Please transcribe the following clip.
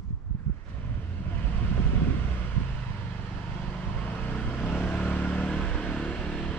(no speech)